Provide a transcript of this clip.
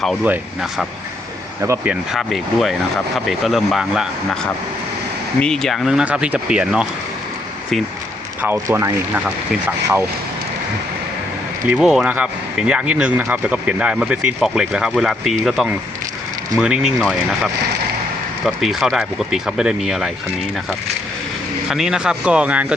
เพลาด้วยนะครับ แล้วก็เปลี่ยนผ้าเบรกด้วยนะครับผ้าเบรกก็เริ่มบางละนะครับ มีอีกอย่างหนึ่งนะครับที่จะเปลี่ยนเนาะ ซีลเพลาตัวในนะครับซีลปากเพลา รีโวนะครับเปลี่ยนยากนิดนึงนะครับ แต่ก็เปลี่ยนได้มันเป็นซีลปลอกเหล็กนะครับ เวลาตีก็ต้อง มือนิ่งๆหน่อยนะครับ ก็ตีเข้าได้ปกติครับไม่ได้มีอะไรคันนี้นะครับ คันนี้นะครับก็งานก็